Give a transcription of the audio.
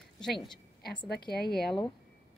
Gente, essa daqui é a Yellow.